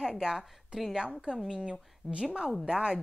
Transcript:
Trilhar um caminho de maldade.